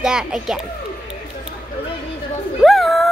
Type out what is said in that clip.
That again. Woo!